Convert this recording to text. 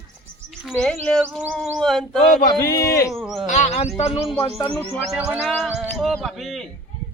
મેલવું. ઓ ભાભી, આ અંતરનું ને બંતરનું છોટેવાના. ઓ ભાભી.